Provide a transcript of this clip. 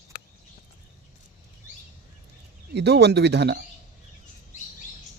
ಇದು ಒಂದು ವಿಧಾನ.